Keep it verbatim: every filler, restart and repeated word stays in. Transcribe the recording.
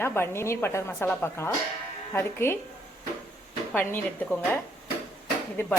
பன்னீர் butter masala பார்க்கலாம். அதுக்கு பன்னீர் எடுத்துக்கோங்க. இது.